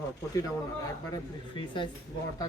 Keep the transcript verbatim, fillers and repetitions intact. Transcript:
প্রতিটা ওড়না একবারে ফ্রি সাইজ বহর।